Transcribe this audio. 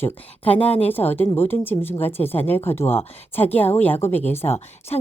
가나안에서 얻은 모든 짐승과 재산을 거두어 자기 아우 야곱에게서.